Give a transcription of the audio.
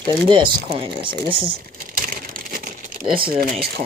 Then this coin is. This is a nice coin.